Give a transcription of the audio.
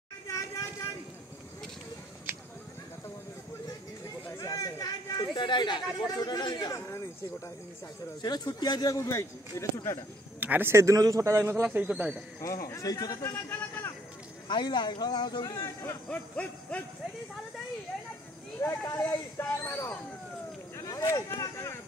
ସେଟା ଛୋଟିଆ ଦିଆ କୋଉଠୁ ଆଇଛି? ଏଇଟା ଛୋଟାଟା। ଆରେ ସେଦିନ ଯୋଉ ଛୋଟା ଯାଇନଥିଲା, ସେଇ ଛୋଟା ଏଇଟା। ହଁ, ସେଇ ଛୋଟା ତ ଖାଇଲା।